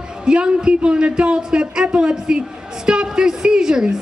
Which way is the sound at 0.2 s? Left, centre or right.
Right.